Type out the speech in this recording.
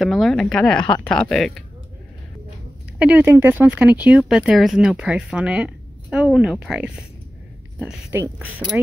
Similar, and I got it at Hot Topic. I do think this one's kind of cute, but there is no price on it. Oh, no price. That stinks, right?